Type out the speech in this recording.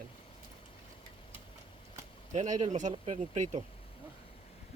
Yan idol, masarap rin prito.